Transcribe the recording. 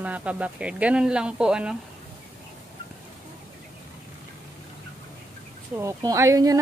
Mga ka-backyard. Ganun lang po, ano. So, kung ayaw nyo.